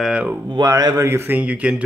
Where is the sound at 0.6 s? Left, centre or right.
Right.